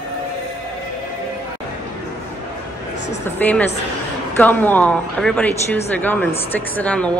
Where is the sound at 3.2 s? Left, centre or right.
Centre.